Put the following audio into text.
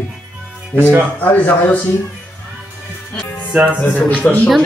Ah, les arrêts aussi. Ça, c'est.